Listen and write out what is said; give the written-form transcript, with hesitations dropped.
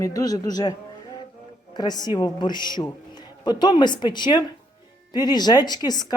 І дуже-дуже красиво в борщу. Потім ми спечемо пиріжечки з.